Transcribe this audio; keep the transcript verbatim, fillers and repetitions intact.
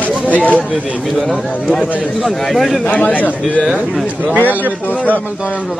ఇదే.